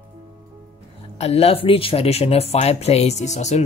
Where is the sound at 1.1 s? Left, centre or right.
Left.